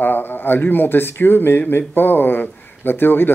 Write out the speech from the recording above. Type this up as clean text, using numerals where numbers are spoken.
A lu Montesquieu, mais pas la théorie de la